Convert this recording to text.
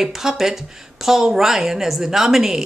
puppet Paul Ryan as the nominee.